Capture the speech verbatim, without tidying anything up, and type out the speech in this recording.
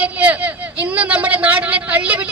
ഇന്ന് നമ്മുടെ നാടിനെ തള്ളിവിട്ട.